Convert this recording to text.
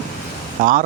6.